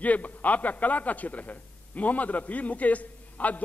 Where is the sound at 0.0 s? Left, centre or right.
Left.